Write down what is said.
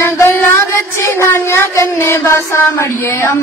गल्लां बिच नानियां कन्नै बासां मड़िये।